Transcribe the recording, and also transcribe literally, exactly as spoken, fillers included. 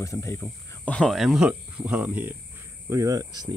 With them people. Oh, and look, while I'm here, look at that. Sneak.